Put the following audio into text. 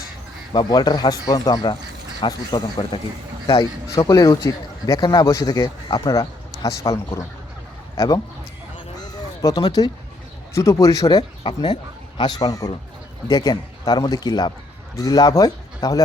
বা বল্টার হাঁস পর্যন্ত আমরা হাঁস উৎপাদন করে থাকি। তাই সকলের উচিত বেকার না বসে থেকে আপনারা হাঁস পালন করুন এবং প্রথমেতেই ছোটো পরিসরে আপনি হাঁস পালন করুন, দেখেন তার মধ্যে কী লাভ। যদি লাভ হয় তাহলে।